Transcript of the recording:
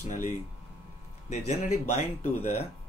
They generally bind to the